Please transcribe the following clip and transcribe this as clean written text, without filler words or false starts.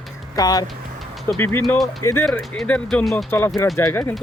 কার, তো বিভিন্ন এদের জন্য চলাফেরার জায়গা। কিন্তু।